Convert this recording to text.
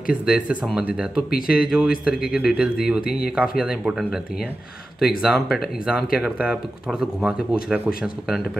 किस देश से संबंधित है। तो पीछे जो इस तरीके की डिटेल्स दी होती हैं ये काफ़ी ज़्यादा इंपॉर्टेंट रहती हैं। तो एग्जाम क्या करता है, आप थोड़ा सा घुमा के पूछ रहा है क्वेश्चंस को करंट।